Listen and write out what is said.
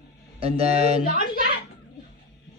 And then.